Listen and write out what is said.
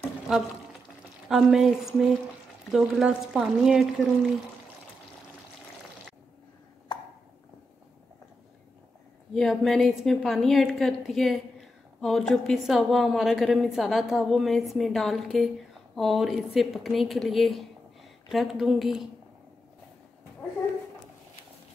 अब मैं इसमें 2 गिलास पानी ऐड करूँगी। ये अब मैंने इसमें पानी ऐड कर दिया है और जो पिसा हुआ हमारा गरम मसाला था वो मैं इसमें डाल के और इसे पकने के लिए रख दूँगी।